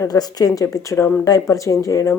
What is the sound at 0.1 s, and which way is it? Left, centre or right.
Speech, left.